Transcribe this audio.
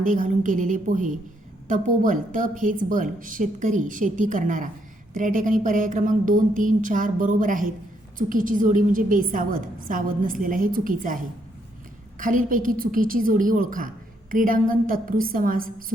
घालून केलेले पोहे, तपोबल तप हेच बल, शेतकरी शेती करणारा. तर या ठिकाणी पर्याय क्रमांक 2, 3, 4 बरोबर आहेत. चुकीची जोडी म्हणजे बेसावध, सावध नसलेला हे चुकीचं आहे. खालीलपैकी चुकीची जोडी ओळखा. क्रीडांगण तत्पुरुष समास.